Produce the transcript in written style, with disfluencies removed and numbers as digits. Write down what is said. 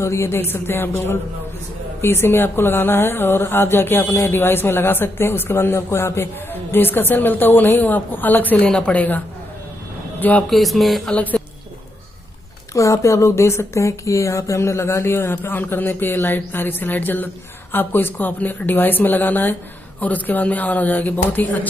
और ये देख सकते हैं आप डोंगल पीसी में आपको लगाना है और आप जाके अपने डिवाइस में लगा सकते हैं। उसके बाद में आपको यहाँ पे जो इसका सेल मिलता है वो नहीं, वो आपको अलग से लेना पड़ेगा, जो आपके इसमें अलग से। यहाँ पे आप लोग देख सकते हैं कि ये यहाँ पे हमने लगा लिया और यहाँ पे ऑन करने पे लाइट प्यारी सी लाइट जल। आपको इसको अपने डिवाइस में लगाना है और उसके बाद में ऑन हो जाएगी। बहुत ही अच्छा।